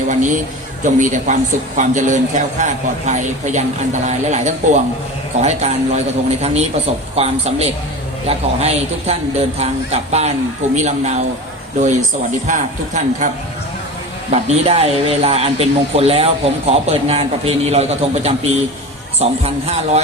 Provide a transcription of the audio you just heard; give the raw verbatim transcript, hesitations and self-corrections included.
วันนี้จงมีแต่ความสุขความเจริญแคล้วคลาดปลอดภัยพยันอันตรายและหลายทั้งปวง ขอให้การลอยกระทงในครั้งนี้ประสบความสำเร็จ และขอให้ทุกท่านเดินทางกลับบ้านภูมิลำเนาโดยสวัสดิภาพทุกท่านครับ บัดนี้ได้เวลาอันเป็นมงคลแล้ว ผมขอเปิดงานประเพณีลอยกระทงประจำปี สองพันห้าร้อย